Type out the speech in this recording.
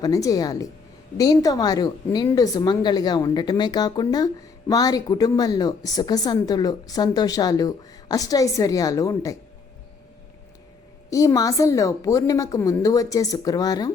చేయాలి. దీంతో వారు నిండు సుమంగళిగా ఉండటమే కాకుండా వారి కుటుంబంలో సుఖ సంతోషాలు, అష్టైశ్వర్యాలు ఉంటాయి. ఈ మాసంలో పూర్ణిమకు ముందు వచ్చే శుక్రవారం.